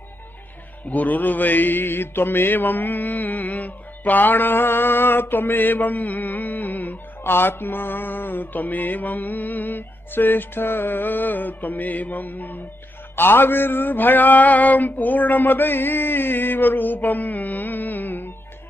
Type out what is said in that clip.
गुरुर्वै त्वमेवं प्राणः त्वमेवं आत्मा त्वमेवं श्रेष्ठ त्वमेवं आविर्भयां पूर्णमदैव रूपम्।